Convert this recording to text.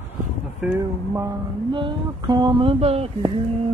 I feel my love coming back again.